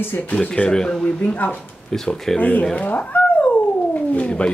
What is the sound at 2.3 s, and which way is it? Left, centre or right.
Speech, left.